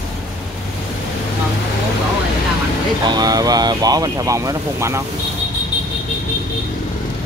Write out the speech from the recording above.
Còn vỏ bên xà bông đó nó phun mạnh không?